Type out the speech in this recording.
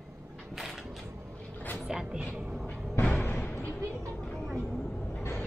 Si ate.